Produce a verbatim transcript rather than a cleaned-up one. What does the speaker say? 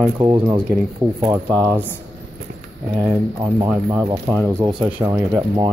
Phone calls, and I was getting full five bars, and on my mobile phone it was also showing about minus.